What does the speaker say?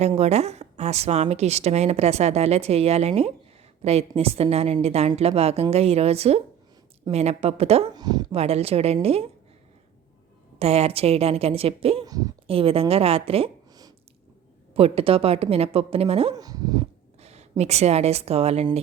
కూడా ఆ స్వామికి ఇష్టమైన ప్రసాదాలే చేయాలని ప్రయత్నిస్తున్నానండి. దాంట్లో భాగంగా ఈరోజు మినప్పప్పుతో వడలు చూడండి తయారు చేయడానికి అని చెప్పి ఈ విధంగా రాత్రే పొట్టుతో పాటు మినపప్పుని మనం మిక్సీ ఆడేసుకోవాలండి.